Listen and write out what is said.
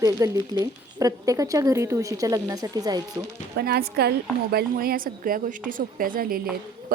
गल्लीतले प्रत्येकाच्या घरी तुळशीच्या लग्नासाठी जायचो. पण आजकाल मोबाईलमुळे या सगळ्या गोष्टी सोप्या झालेल्या आहेत.